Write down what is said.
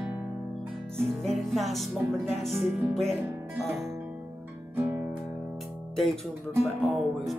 See, let a nice moment, that cigarette. Daydream, but always.